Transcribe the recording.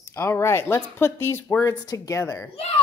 All right, let's put these words together.